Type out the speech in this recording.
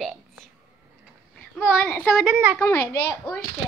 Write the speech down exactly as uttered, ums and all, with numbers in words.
Bun, să vedem dacă mai reușesc.